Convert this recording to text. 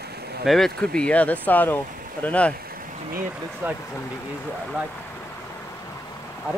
Maybe it could be, yeah, this side, or I don't know. To me, it looks like it's going to be easier. Like, I